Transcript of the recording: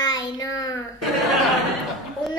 Dai, no. Un